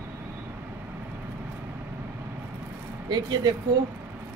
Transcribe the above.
एक ये देखो।